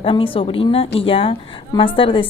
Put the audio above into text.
A mi sobrina y ya más tarde.